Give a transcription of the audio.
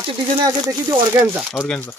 ডিজাইনে আগে দেখিয়ে দিই অর্গ্যানজা। অর্গ্যানজা।